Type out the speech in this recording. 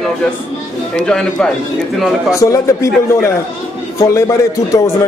Just enjoying the vibes, getting all the So let the people know that for Labor Day 2000.